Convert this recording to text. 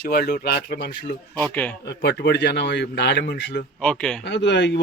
వాళ్ళు ట్రాక్టర్ మనుషులు, ఓకే. పట్టుబడి జనం, ఈ నాడి మనుషులు. ఓకే. అది.